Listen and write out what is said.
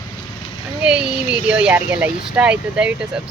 ಹಾಗೆ ಈ ವಿಡಿಯೋ ಯಾರಿಗೆಲ್ಲ ಇಷ್ಟ ಆಯಿತು, ದಯವಿಟ್ಟು.